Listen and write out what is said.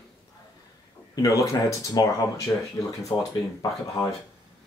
You know, looking ahead to tomorrow, how much are you looking forward to being back at the Hive?